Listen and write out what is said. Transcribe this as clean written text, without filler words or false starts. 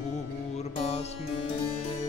Turbas me.